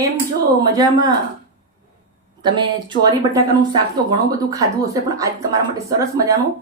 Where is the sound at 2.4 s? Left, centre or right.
Centre.